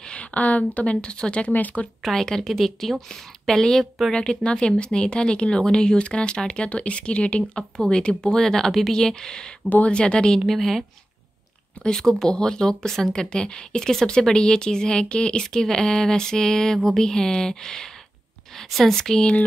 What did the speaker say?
तो मैंने तो सोचा कि मैं इसको ट्राई करके देखती हूँ। पहले ये प्रोडक्ट इतना फेमस नहीं था, लेकिन लोगों ने यूज़ करना स्टार्ट किया तो इसकी रेटिंग अप हो गई थी बहुत ज़्यादा। अभी भी ये बहुत ज़्यादा रेंज में है, इसको बहुत लोग पसंद करते हैं। इसकी सबसे बड़ी ये चीज़ है कि इसके वैसे वो भी हैं सनस्क्रीन।